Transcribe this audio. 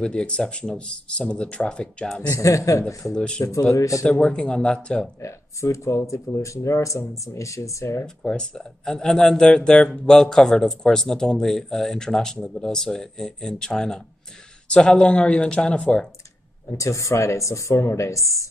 With the exception of some of the traffic jams and the pollution. But they're working on that too. Yeah, food quality pollution. There are some issues here. Of course. And they're well covered, of course, not only internationally, but also in China. So how long are you in China for? Until Friday, so 4 more days.